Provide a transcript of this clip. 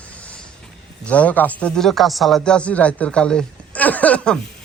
যাই হোক, আস্তে ধীরে কাজ চালাতে আসি রাতের কালে।